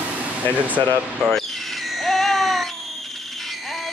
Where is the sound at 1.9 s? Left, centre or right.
Centre.